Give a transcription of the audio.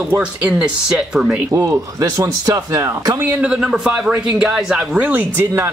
Worst in this set for me. Ooh, this one's tough now. Coming into the number 5 ranking, guys, I really did not